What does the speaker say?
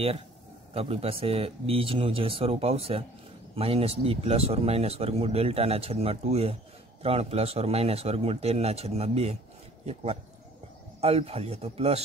13. તો આપણી પાસે બીજનું જે સ્વરૂપ આવશે, minus b plus or minus વર્ગમૂળ ડેલ્ટાના છેદમાં ટુ એ, ત્રણ plus or minus વર્ગમૂળ 13ના છેદમાં બે. એકવાર આલ્ફા લ્યો તો પ્લસ.